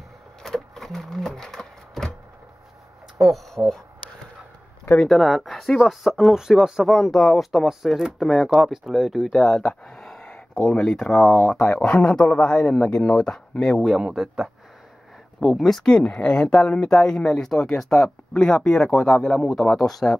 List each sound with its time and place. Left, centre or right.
0.4 s a sound: centre
3.2 s speech: centre
5.0 s speech: centre
9.3 s speech: centre
13.9 s speech: centre